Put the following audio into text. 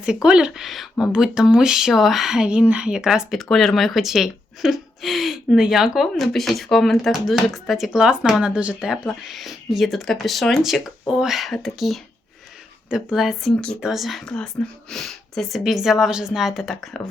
Цей колір, мабуть, тому що він якраз під колір моїх очей. Ну, як вам? Напишіть в коментах. Дуже, кстати, класно, вона дуже тепла. Є тут капюшончик. Ой, такий теплесенький, теж класно. Це собі взяла вже, знаєте, так.